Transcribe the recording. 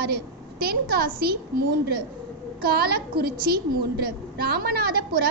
6, Tenkasi 3, Kallakurichi 3, Ramanathapuram.